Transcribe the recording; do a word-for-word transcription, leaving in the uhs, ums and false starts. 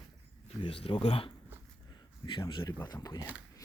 Tu jest droga. Myślałem, że ryba tam płynie.